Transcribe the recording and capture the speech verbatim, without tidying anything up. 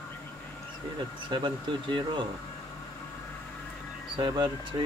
See that seven two zero seven three.